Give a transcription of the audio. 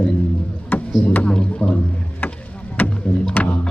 เป็นสิริมงคล เป็นความ